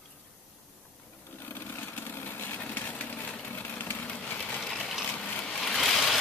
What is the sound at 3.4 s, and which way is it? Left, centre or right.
Engine, left.